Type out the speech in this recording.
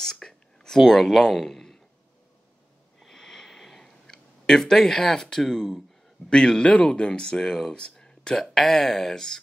For a loan, if they have to belittle themselves to ask